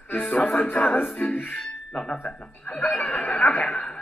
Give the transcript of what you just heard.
Ist so fantastisch. No, not that, no. Okay.